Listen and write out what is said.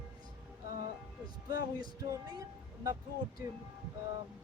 З правої сторони напроти.